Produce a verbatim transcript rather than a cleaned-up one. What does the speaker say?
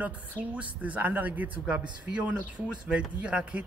Fuß, das andere geht sogar bis vierhundert Fuß, weil die Rakete